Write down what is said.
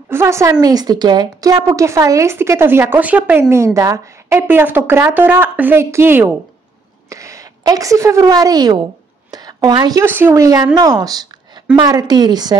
Βασανίστηκε και αποκεφαλίστηκε το 250 επί αυτοκράτορα Δεκίου. 6 Φεβρουαρίου. Ο Άγιος Ιουλιανός μαρτύρησε.